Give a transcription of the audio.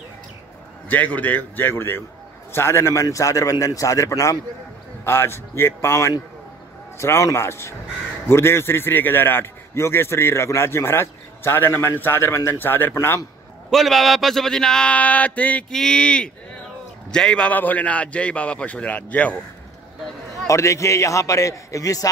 जय गुरुदेव, जय गुरुदेव। सादर नमन, सादर वंदन, सादर प्रणाम। आज ये पावन श्रावण मास, गुरुदेव श्री श्री 1008 योगेश्वरी रघुनाथ जी महाराज, सादर नमन, सादर वंदन, सादर प्रणाम। बोल बाबा पशुपतिनाथ की जय, बाबा भोलेनाथ जय, बाबा पशुपतिनाथ जय हो। और देखिए यहाँ पर विशाल।